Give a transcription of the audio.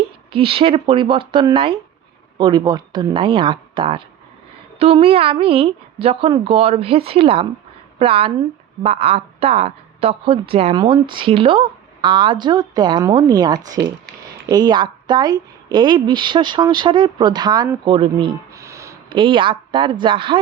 কিসের পরিবর্তন নাই? পরিবর্তন নাই আত্মার। তুমি আমি যখন গর্ভে ছিলাম, প্রাণ বা আত্মা তখন যেমন ছিল আজও তেমনই আছে। এই আত্মাই এই বিশ্ব সংসারের প্রধান কর্মী। এই আত্মার যাহা